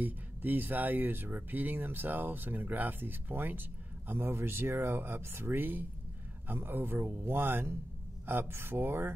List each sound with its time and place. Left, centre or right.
0.0 s speech: right